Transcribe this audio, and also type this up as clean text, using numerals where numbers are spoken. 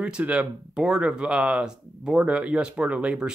To the U.S. Board of Labor.